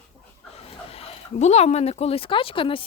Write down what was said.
Була в мене колись качка на.